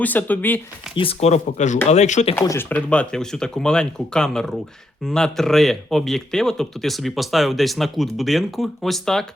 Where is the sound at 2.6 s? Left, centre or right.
Left.